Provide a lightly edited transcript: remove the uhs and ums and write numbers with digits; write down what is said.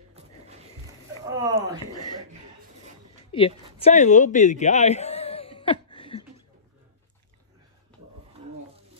Oh, Yeah, it's only a little bit to go.